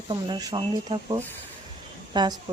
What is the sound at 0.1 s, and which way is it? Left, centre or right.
Speech, centre.